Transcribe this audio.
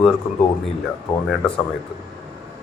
പേർക്കും തോന്നിയില്ല തോന്നേണ്ട സമയത്ത്.